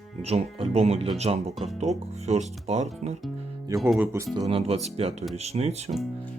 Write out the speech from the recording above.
Альбому для джамбо карток First Partner. Його випустили на 25-ту річницю.